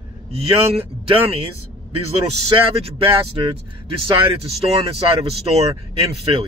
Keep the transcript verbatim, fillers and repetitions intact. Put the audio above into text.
Young dummies, these little savage bastards, decided to storm inside of a store in Philly.